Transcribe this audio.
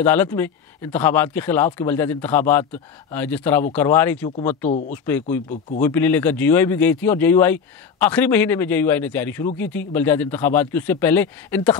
अदालत में इंतखाबात के ख़िलाफ़ कि बल्दियाती इंतखाबात जिस तरह वो करवा रही थी हुकूमत, तो उस पर कोई प्ली लेकर JUI भी गई थी और JUI आखिरी महीने में JUI ने तैयारी शुरू की थी बल्दियाती इंतखाबात की। उससे पहले।